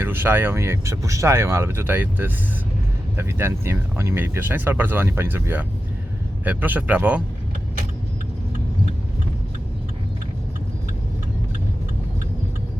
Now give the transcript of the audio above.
Ruszają i przepuszczają, ale tutaj to jest ewidentnie oni mieli pierwszeństwo, ale bardzo ładnie pani zrobiła. Proszę w prawo.